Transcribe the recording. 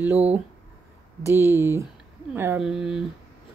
Below the.